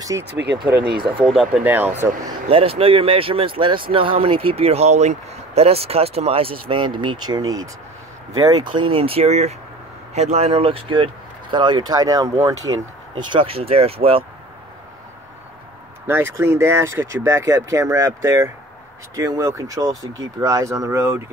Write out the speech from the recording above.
Seats we can put on these that fold up and down. So let us know your measurements. Let us know how many people you're hauling. Let us customize this van to meet your needs. Very clean interior. Headliner looks good. It's got all your tie-down warranty and instructions there as well. Nice clean dash. Got your backup camera up there. Steering wheel control so you can keep your eyes on the road.